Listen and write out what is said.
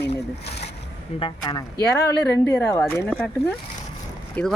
மீன் இது? இந்த காணாங்க. எறாவில் ரெண்டு எறாவா? அது என்ன காட்டுங்க. இது.